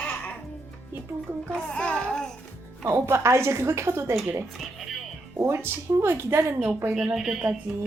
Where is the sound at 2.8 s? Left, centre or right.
Right.